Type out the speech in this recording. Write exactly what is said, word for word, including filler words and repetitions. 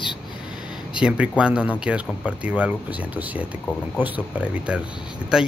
Siempre y cuando no quieras compartir o algo, pues ya entonces ya te cobro un costo para evitar detalles.